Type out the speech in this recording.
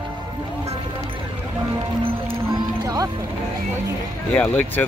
Yeah, look to